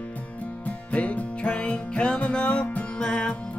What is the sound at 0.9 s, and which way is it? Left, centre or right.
Music, left.